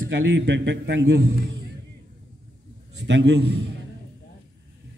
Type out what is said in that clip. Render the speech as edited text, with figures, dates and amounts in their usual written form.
Sekali bek-bek tangguh, setangguh.